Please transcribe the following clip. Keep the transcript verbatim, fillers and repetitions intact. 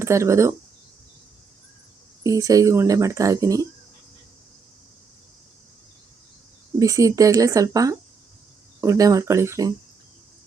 ನೋಡ್ತಾ ಇರ್ಬೋದು, ಈ ಸೈಜ್ ಉಂಡೆ ಮಾಡ್ತಾ ಇದ್ದೀನಿ. ಬಿಸಿ ಇದ್ದಾಗಲೇ ಸ್ವಲ್ಪ ಉಂಡೆ ಮಾಡ್ಕೊಳ್ಳಿ ಫ್ರೆಂಡ್.